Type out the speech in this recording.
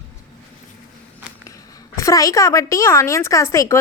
Fry కాబట్టి onions కాస్త ఎక్కువ.